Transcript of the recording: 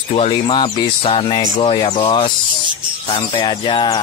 25 bisa nego ya bos, santai aja.